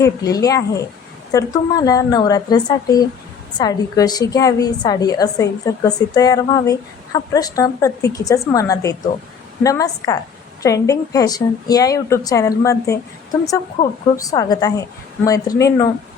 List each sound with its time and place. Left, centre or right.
0.0 s a woman's voice: centre